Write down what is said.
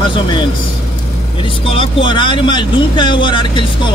Mais ou menos. Eles colocam o horário, mas nunca é o horário que eles colocam.